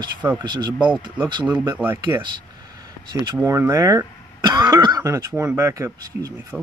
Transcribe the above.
Focus is a bolt that looks a little bit like this. See, it's worn there, and it's worn back up, excuse me, folks.